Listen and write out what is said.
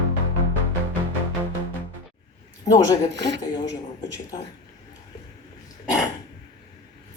Ну, вже відкрите, я вже вам почитаю.